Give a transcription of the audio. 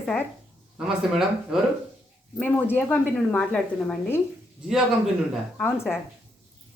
Sir. నమస్తే madam, ఎవరు? మేము జియో కంపెనీ నుండి మాట్లాడుతున్నామండి. జియో కంపెనీ నుండా? అవును సార్.